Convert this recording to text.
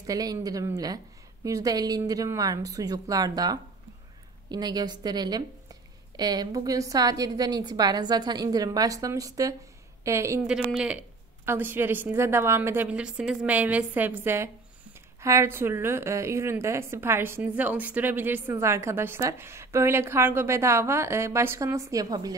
TL indirimli. %50 indirim varmış sucuklarda. Yine gösterelim. Bugün saat 7'den itibaren zaten indirim başlamıştı. İndirimli alışverişinize devam edebilirsiniz. Meyve, sebze, her türlü üründe siparişinizi oluşturabilirsiniz arkadaşlar. Böyle kargo bedava, başka nasıl yapabilirsiniz?